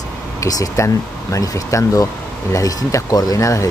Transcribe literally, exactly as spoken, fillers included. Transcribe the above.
Que se están manifestando en las distintas coordenadas de